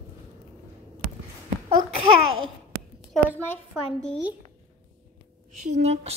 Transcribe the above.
Okay, here's my friendie. She next.